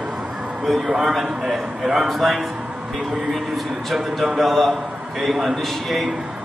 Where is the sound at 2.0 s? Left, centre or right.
Centre.